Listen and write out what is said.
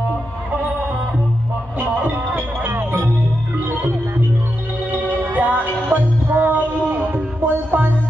จะบรรทม บนปัน